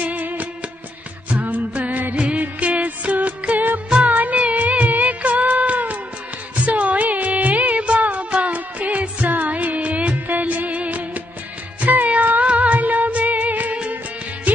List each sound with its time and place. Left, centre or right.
0.0 s music: right
2.1 s music: right
4.0 s music of bollywood: right
11.8 s music: right